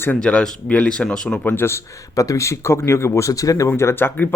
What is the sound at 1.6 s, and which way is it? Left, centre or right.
Speech, left.